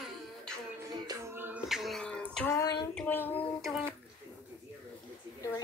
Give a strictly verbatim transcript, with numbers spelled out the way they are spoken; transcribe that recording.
Тунь, тунь, тунь, тунь, тунь, тунь.